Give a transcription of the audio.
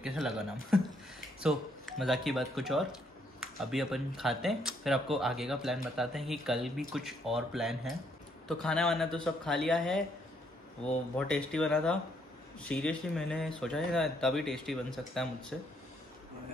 कैसा लगा नाम? सो मजाक की बात कुछ और। अभी अपन खाते हैं, फिर आपको आगे का प्लान बताते हैं कि कल भी कुछ और प्लान है। तो खाना वाना तो सब खा लिया है, वो बहुत टेस्टी बना था। सीरियसली मैंने सोचा नहीं था इतना भी टेस्टी बन सकता है मुझसे।